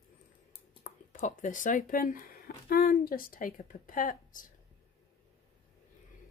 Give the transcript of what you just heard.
Pop this open and just take a pipette.